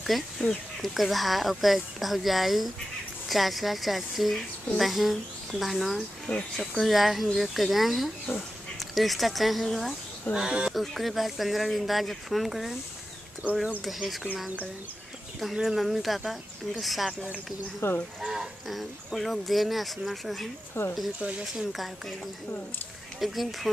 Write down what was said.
के ओकर भौजाई, चाचा चाची, बहन बहनोई सबको आए हैं, देख के गए हैं, रिश्ता तय हो गया। उसके बाद 15 दिन बाद जब फ़ोन करें तो वो लोग दहेज की मांग करें, तो हमारे मम्मी पापा उनके सात लड़कियाँ हैं, वो लोग दे में असमर्थ हैं, यही की वजह से इनकार कर दिए हैं। एक दिन फोन।